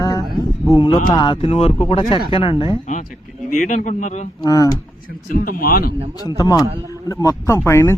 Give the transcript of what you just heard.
భూమిలో తాతిన వరకు కూడా చెక్కేనండి. చెక్క. ఇది ఏంటనుకుంటున్నారు? చింతమాను. చింతమాను అంటే మొత్తం పైనుంచి.